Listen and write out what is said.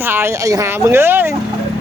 ถ่ายไอ้ห่ามึงเอ้ย